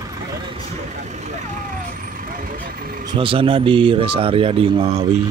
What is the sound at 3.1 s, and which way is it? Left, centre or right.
Speech, right.